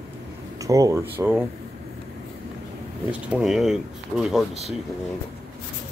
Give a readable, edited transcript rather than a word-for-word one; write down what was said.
Taller, so he's 28. It's really hard to see him.